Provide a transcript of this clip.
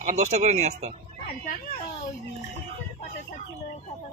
আর 10টা করে নিয়ে আসতাম।